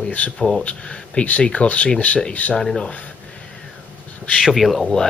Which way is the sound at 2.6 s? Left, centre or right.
Centre.